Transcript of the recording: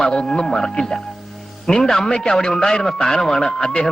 അതൊന്നും മറക്കില്ല. നിന്റെ അമ്മയ്ക്ക് അവിടെ ഉണ്ടായിരുന്ന സ്ഥാനമാണ് അദ്ദേഹം.